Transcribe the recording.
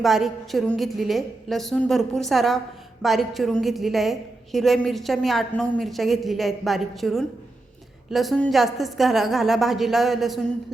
बारीक चिरून घेतलेले, लसूण भरपूर सारा बारीक चिरून घेतलेला आहे. हिरव्या मिरच्या मी 8-9 मिरच्या घेतलेल्या आहेत बारीक चिरून. लसूण जास्तच घाला भाजीला लसूण.